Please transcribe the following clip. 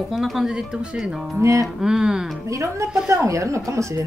こんな感じでいってほしいな。ね。うん。いろんなパターンをやるのかもしれ